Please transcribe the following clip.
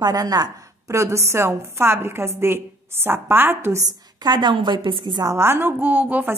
Paraná, produção, fábricas de sapatos, cada um vai pesquisar lá no Google, fazer.